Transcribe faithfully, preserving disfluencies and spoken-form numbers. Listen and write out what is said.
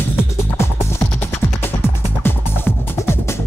(no speech)